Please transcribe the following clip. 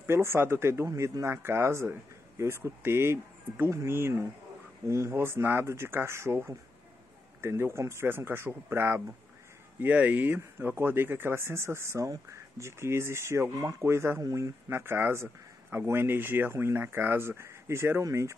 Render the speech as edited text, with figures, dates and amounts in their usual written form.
Pelo fato de eu ter dormido na casa, eu escutei dormindo um rosnado de cachorro, entendeu? Como se tivesse um cachorro brabo. E aí eu acordei com aquela sensação de que existia alguma coisa ruim na casa, alguma energia ruim na casa. E geralmente